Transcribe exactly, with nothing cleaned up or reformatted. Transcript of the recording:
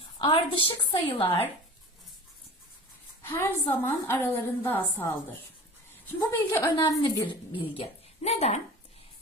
Ardışık sayılar her zaman aralarında asaldır. Şimdi bu bilgi önemli bir bilgi. Neden?